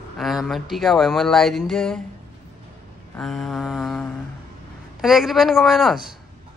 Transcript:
आमा, टिका भए मैले लगाइदिन्थेँ। तर एक रुपियाँ पनि कमाएनस्।